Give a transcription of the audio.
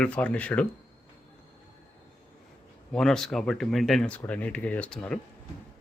Furnished. Owners కాబట్టి maintenance కూడా నీట్గా చేస్తున్నారు.